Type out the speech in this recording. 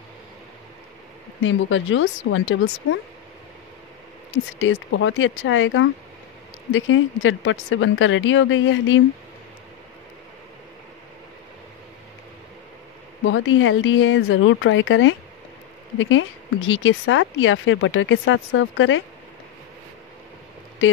नींबू का juice 1 tablespoon. इससे टेस्ट बहुत ही अच्छा आएगा। देखें झटपट से बनकर रेडी हो गई है हलीम। बहुत ही हेल्दी है, ज़रूर ट्राई करें। देखें घी के साथ या फिर बटर के साथ सर्व करें।